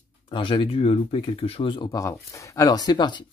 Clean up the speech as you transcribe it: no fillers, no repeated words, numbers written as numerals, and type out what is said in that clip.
Alors j'avais dû louper quelque chose auparavant. Alors c'est parti.